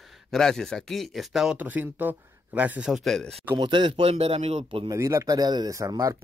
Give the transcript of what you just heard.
Gracias. Aquí está otro cinto, gracias a ustedes. Como ustedes pueden ver, amigos, pues me di la tarea de desarmar.